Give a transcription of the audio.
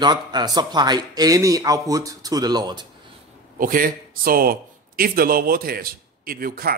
Not supply any output to the load. Okay, so if the low voltage, it will cut.